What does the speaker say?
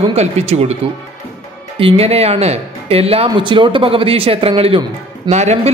കൽപ്പിച്ചു കൊടുത്തു. ഇങ്ങനെയാണ് എല്ലാ മുച്ചിലോട്ട് ഭഗവതി ക്ഷേത്രങ്ങളിലും നരമ്പ്.